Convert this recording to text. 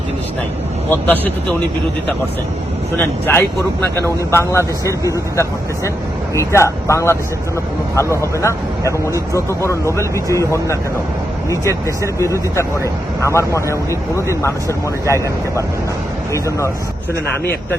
জিনিস নাই। পদ্মা সেতুতে উনি বিরোধিতা করছেন। শুনেন, যাই করুক না কেন উনি বাংলাদেশের বিরোধিতা করতেছেন, এইটা বাংলাদেশের জন্য কোনো ভালো হবে না। এবং উনি যত বড় নোবেল বিজয়ী হন না কেন, নিজের দেশের বিরোধিতা করে আমার মনে হয় উনি কোনোদিন মানুষের মনে জায়গা নিতে পারবেন না। এই জন্য শুনেন, আমি একটা